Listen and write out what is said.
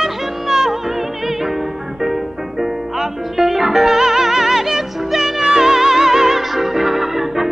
Him moaning until he cried, "It's finished."